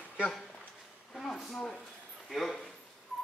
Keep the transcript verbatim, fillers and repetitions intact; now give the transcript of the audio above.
Heel. Come on, Snow. Heel.